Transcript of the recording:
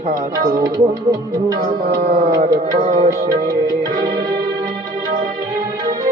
থাকো বন্ধু আমার পাশে।